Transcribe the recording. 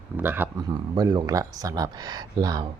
นะครับเบิ้ลลงละสำหรับลาว